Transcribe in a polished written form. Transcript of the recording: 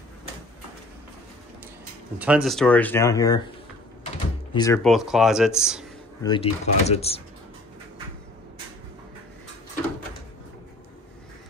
And tons of storage down here. These are both closets, really deep closets.